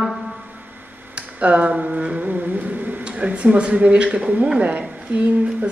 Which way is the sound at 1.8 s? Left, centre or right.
Right.